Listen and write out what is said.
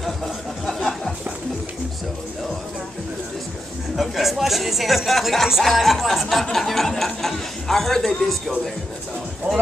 So no, I've never been to a disco. Okay. He's washing his hands completely, Scott. He wants nothing to do with it. I heard they disco there. That's all.